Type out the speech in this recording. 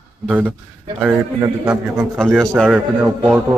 ধৰি লওক। আৰু এইপিনে দোকান কেইখন খালী আছে আৰু এইপিনে ওপৰতো।